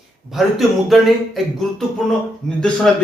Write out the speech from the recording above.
ভারতীয় মুদ্রা নিয়ে এক গুরুত্বপূর্ণ নির্দেশনা।